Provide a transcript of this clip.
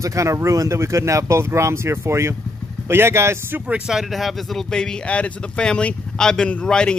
It's kind of ruined that we couldn't have both Groms here for you. But yeah, guys, super excited to have this little baby added to the family. I've been riding